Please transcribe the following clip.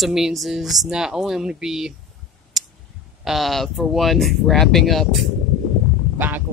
Means is not only I'm going to be, for one, wrapping up Bionicle.